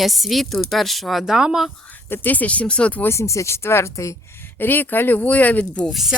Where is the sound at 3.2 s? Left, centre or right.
Left.